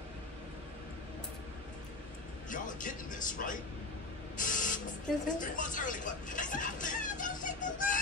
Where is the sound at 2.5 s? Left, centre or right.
Left.